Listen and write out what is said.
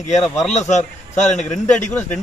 ஏற வரல sir. Sir எனக்கு 2 அடி கூட 2.